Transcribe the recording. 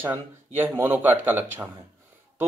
यह मोनोकॉट का लक्षण है। तो।